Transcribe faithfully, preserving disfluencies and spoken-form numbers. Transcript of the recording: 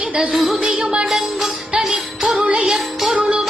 சுருதியும் அடங்கும் தனி பொருளைய பொருளும்.